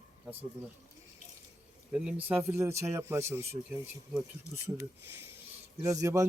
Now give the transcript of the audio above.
Hasadına. Ben de misafirlere çay yapmaya çalışıyorum. Kendi çapımda Türk usulü. Biraz yabancı.